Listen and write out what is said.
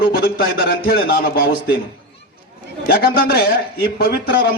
ಬದುಕ್ತಾ ಇದ್ದಾರೆ ಅಂತ ಹೇಳಿ ನಾನು ಭಾವಿಸ್ತೇನೆ. ಯಾಕಂತಂದ್ರೆ ಈ ಪವಿತ್ರ.